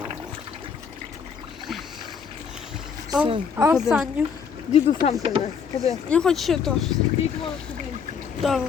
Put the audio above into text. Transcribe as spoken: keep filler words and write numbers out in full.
Все, А, а ходи. останню. Діду сам принес. Ходи. Я хочу ще трошки. Дід вон сюди. Добре.